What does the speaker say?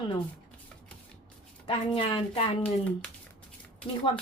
เนาะ การงานการเงิน มีความ